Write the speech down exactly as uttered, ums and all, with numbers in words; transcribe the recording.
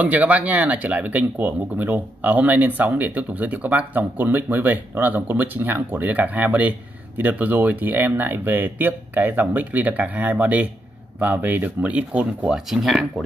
Vâng, chào các bác nha, lại trở lại với kênh của Ngô Cường Micro. À, hôm nay lên sóng để tiếp tục giới thiệu các bác dòng côn mic mới về, đó là dòng côn mic chính hãng của Ridacard hai hai ba D. Thì đợt vừa rồi thì em lại về tiếp cái dòng mic Ridacard hai hai ba D và về được một ít côn của chính hãng của.